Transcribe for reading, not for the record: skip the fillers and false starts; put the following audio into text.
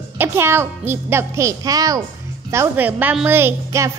Tiếp theo, nhịp đập thể thao. 6 giờ 30, cà phê.